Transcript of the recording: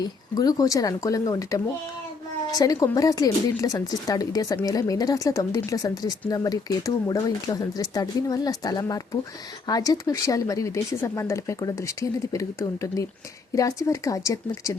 గురు గోచారం అనుకూలంగా ఉండటము, శని కుంభరాశిలో 8 ఇంట్లో సంచరిస్తాడు. ఇదే సమయంలో మీనరాశిలో 9 ఇంట్లో సంచరిస్తున్న మరియు కేతువు 3వ ఇంట్లో సంచరిస్తాడు. దీనివల్ల స్థల మార్పు, ఆధ్యాత్మిక విషయాలు మరియు విదేశీ సంబంధాలపై కూడా దృష్టి అనేది పెరుగుతూ ఉంటుంది. ఈ రాశి వారికి ఆధ్యాత్మిక